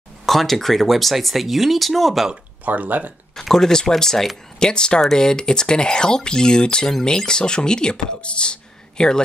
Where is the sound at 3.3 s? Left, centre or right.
Centre.